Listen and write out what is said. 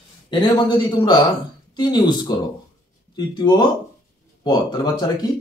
N এর মান যদি তোমরা 3 ইউজ করো, তৃতীয় পদ, তাহলে বাচ্চারা কি?